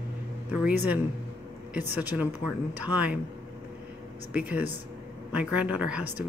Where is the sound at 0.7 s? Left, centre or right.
Centre.